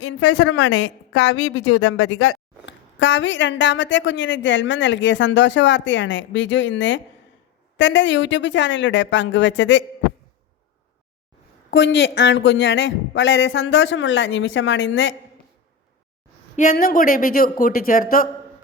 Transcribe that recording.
ഇൻഫ്ലുവൻസറുമാണ് കവി ബിജു ദമ്പതികൾ. കവി രണ്ടാമത്തെ കുഞ്ഞിന് ജന്മം നൽകിയ സന്തോഷ വാർത്തയാണ് ബിജു ഇന്ന് തന്റെ യൂട്യൂബ് ചാനലിലൂടെ പങ്കുവച്ചത്. കുഞ്ഞ് ആൺകുഞ്ഞാണ്. വളരെ സന്തോഷമുള്ള നിമിഷമാണിന്ന് എന്നും കൂടി ബിജു കൂട്ടിച്ചേർത്തു.